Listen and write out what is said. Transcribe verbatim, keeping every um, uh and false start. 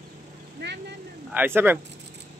Ma'am ma'am ma'am. ऐसा ma'am.